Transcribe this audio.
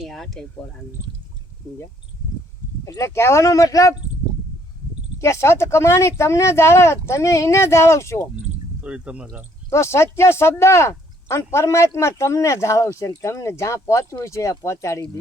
આઠે પોરાનું, સમજ્યા? એટલે કહેવાનો મતલબ કે સત કમાણી તમને જાળવે, તમે એને જાળવશો તો એ તમને તો સત્ય શબ્દ અને પરમાત્મા તમને જાળવશે ને તમને જ્યાં પહોંચવું છે એ પહોંચાડી દે.